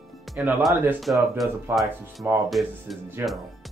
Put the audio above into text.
And a lot of this stuff does apply to small businesses in general.